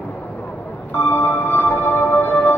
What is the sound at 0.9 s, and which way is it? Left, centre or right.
Music, left.